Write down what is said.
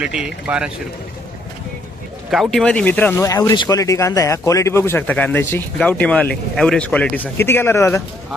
Quality 1200 रुपये. गावठीमध्ये मित्रांनो average quality कांदा आहे. क्वालिटी बघू शकता कांद्याची. गावठी माल आहे ॲव्हरेज क्वालिटीचा. किती गेला रे दादा?